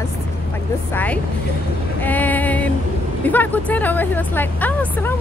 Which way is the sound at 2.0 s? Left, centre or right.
Centre.